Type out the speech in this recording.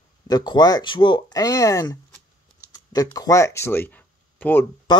The Quaxwell and the Quaxly. Pulled